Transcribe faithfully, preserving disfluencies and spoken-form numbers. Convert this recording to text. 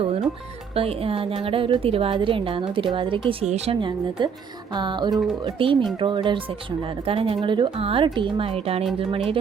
തോന്നുന്നു. അപ്പോൾ ഞങ്ങളുടെ ഒരു തിരുവാതിര ഉണ്ടായിരുന്നു. തിരുവാതിരയ്ക്ക് ശേഷം ഞങ്ങൾക്ക് ഒരു ടീം ഇൻട്രോയുടെ ഒരു സെക്ഷൻ ഉണ്ടായിരുന്നു. കാരണം ഞങ്ങളൊരു ആറ് ടീമായിട്ടാണ് ഇന്റൽമണിയുടെ.